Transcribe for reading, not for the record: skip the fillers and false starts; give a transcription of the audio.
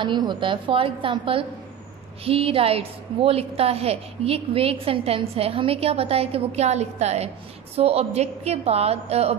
होता है। For example, he writes, वो लिखता है। ये एक वेग सेंटेंस है, हमें क्या पता है कि वो क्या लिखता है। सो ऑब्जेक्ट के बाद।